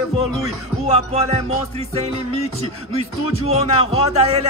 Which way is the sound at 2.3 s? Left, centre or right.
Centre.